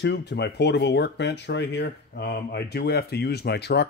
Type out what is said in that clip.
To my portable workbench right here. I do have to use my truck.